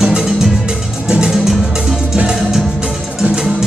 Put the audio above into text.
(no speech)